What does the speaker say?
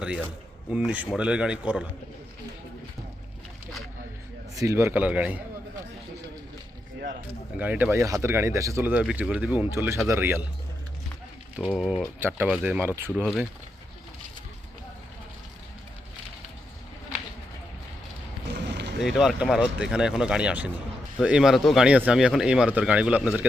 Real, 19 মডেলের গাড়ি, করলা, সিলভার কালার গাড়ি। গাড়িটা ভাইয়ের হাতের গাড়ি, দেশে চলে যাবে, বিক্রি করে দিবে 39,000 রিয়াল। তো 4টা বাজে মারত শুরু হবে। তো এটাও আরেকটা মারত, এখানে এখনও গাড়ি আসেনি। তো এই মারতেও গাড়ি আছে, আমি এখন এই মারতের গাড়িগুলো আপনাদেরকে।